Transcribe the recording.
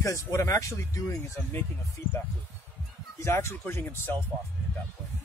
Because what I'm actually doing is I'm making a feedback loop. He's actually pushing himself off me at that point.